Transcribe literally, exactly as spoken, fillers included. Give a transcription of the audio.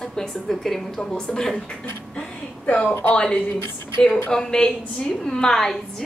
Consequências de eu querer muito uma bolsa branca. Então, olha, gente, eu amei demais,